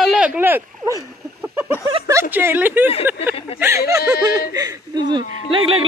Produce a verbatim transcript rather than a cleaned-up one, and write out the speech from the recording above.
Look, look. Jalen. Jalen. Look, look.